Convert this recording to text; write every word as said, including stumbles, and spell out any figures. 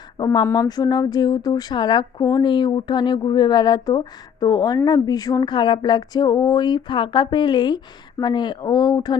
ও মাম্মাম সোনাও যেহেতু সারাক্ষণ এই উঠানে ঘুরে বেড়াতো, তো ওর না ভীষণ খারাপ লাগছে। ও ওই ফাঁকা পেলেই মানে ও উঠানে।